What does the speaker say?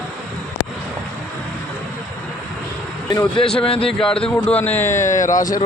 దీని ఉద్దేశం ఏంది? గాడిదగుడ్డు అని రాశారు.